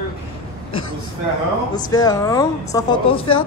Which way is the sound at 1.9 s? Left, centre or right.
Centre.